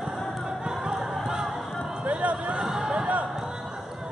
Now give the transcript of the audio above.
Straight up, straight up.